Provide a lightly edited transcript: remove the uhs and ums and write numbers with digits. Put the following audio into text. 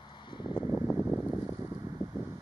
(no speech)